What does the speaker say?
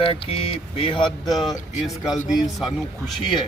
ہے کہ بے حد اس گل دی سانوں خوشی ہے۔